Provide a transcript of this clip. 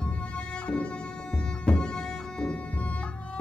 (no speech)